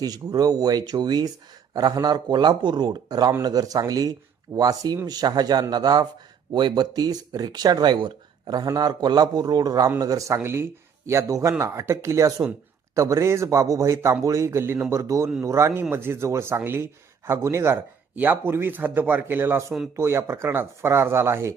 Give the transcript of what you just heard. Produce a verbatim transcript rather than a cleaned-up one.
सतीश गुरव वय चोवीस, राहणार कोल्हापूर रोड, रामनगर, सांगली. वासिम शहाजहान नदाफ वय बत्तीस, रिक्षा ड्रायव्हर, राहणार कोल्हापूर रोड, रामनगर, सांगली या दोघांना अटक केली असून तबरेज बाबूभाई तांबोळी, गल्ली नंबर दोन, नुरानी मस्जिदजवळ, सांगली हा गुन्हेगार यापूर्वीच हद्दपार केलेला असून तो या प्रकरणात फरार झाला आहे.